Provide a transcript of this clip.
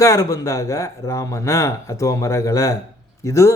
ಬಂದಾಗ ರಾಮನ ಅಥವಾ ಮರಗಳ. ಇದು.